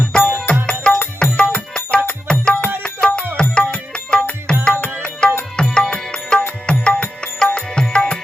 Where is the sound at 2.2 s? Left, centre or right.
Left.